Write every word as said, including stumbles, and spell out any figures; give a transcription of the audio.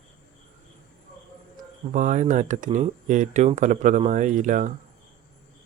വായനാറ്റത്തിന് ഏറ്റവും ഫലപ്രദമായ ഇല?